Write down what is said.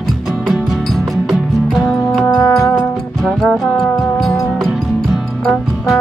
(no speech)